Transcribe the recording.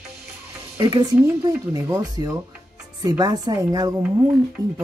El crecimiento de tu negocio se basa en algo muy importante.